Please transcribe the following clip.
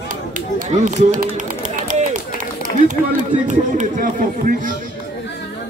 Nɔto so? Dis pɔlitiks we wi de tray fɔ prich,